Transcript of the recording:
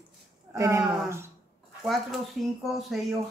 Tenemos 4, 5, 6 hojas.